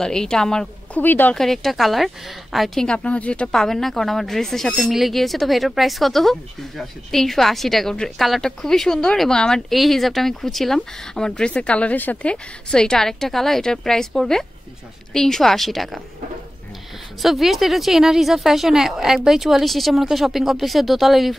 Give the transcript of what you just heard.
এইটা আমার খুবই দরকারি একটা colour. I think আপনারা হয়তো এটা পাবেন না, কারণ আমার ড্রেসের সাথে মিলে গিয়েছে। তো এটার প্রাইস কত? 380 টাকা। কালারটা খুবই সুন্দর এবং আমার এই হিজাবটা আমি খুঁজছিলাম আমার ড্রেসের কালারের সাথে। সো এটা আরেকটা কালার, এটার প্রাইস পড়বে 380 টাকা। সো ভিউয়ার্স, এটা হচ্ছে এনআর হিজাব ফ্যাশন, 1/44 ইস্টার্ন মল্লিকা শপিং কমপ্লেক্সের দোতলা।